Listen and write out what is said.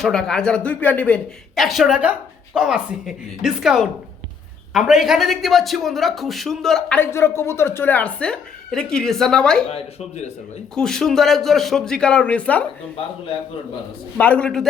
টাকা। আর যারা দুই পেয়ার নেবেন 100 টাকা কম আছে, ডিসকাউন্ট। আমরা এখানে দেখতে পাচ্ছি বন্ধুরা, খুব সুন্দর আরেক জোড়া কবুতর চলে আসছে। এটা কি রেসার না ভাই? ভাই, এটা সবজি রেসার ভাই। খুব সুন্দর এক জোড়া সবজি কালার রেসার। একদম বারগুলো এক বার আছে। বারগুলো একটু।